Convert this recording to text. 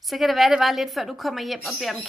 Så kan det være, det var lidt før du kommer hjem og beder om.